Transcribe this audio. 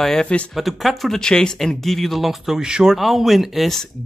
is. But to cut through the chase and give you the long story short, Awin is